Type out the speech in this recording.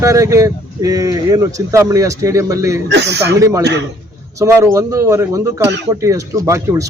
ಒಟ್ಟಾರೆಗೆ ಏನು ಚಿಂತಾಮಣಿಯ ಸ್ಟೇಡಿಯಂನಲ್ಲಿ ಇರ್ತಕ್ಕಂಥ ಅಂಗಡಿ ಮಾಳಿಗೆಗಳು ಸುಮಾರು 1.5 1.25 ಕೋಟಿಯಷ್ಟು ಬಾಕಿ.